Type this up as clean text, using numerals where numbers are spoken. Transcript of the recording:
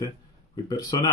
Quei personaggi.